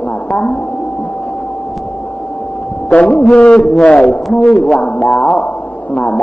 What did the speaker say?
Mà tánh. Cũng như người hay hoàng đạo mà.